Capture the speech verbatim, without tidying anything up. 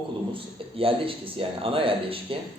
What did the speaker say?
Okulumuz yerleşkesi, yani ana yerleşke.